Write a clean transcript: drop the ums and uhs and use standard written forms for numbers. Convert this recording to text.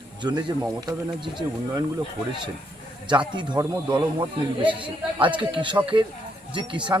জন্য যে মমতা ব্যানার্জি যে উন্নয়নগুলো করেছেন, জাতি ধর্ম দলমত নির্বিশেষে আজকে কৃষকের যে কিষাণ।